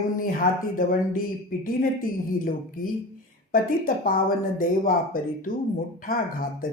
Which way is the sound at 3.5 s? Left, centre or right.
Left.